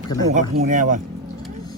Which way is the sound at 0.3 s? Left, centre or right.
Right.